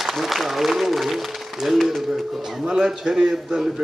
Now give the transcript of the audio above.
ಮತ್ತು ಅವರು ಎಲ್ಲಿರಬೇಕು? ಅಮಲ ಛರಿ ಇದ್ದಲ್ಲಿ.